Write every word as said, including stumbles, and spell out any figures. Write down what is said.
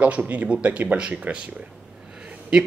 что книги будут такие большие, красивые. И